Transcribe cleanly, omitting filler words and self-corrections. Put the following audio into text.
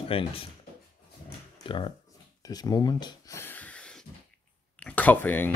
And there, this moment, coughing.